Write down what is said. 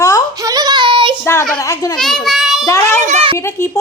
Hello guys. দাঁড়া দাঁড়া, একজন একজন করে দাঁড়াও। এটা কি?